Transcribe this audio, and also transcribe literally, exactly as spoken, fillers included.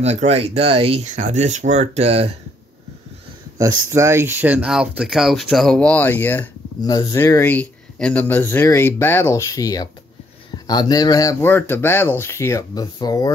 A great day. I just worked a, a station off the coast of Hawaii, Missouri, in the Missouri battleship. I've never have worked a battleship before.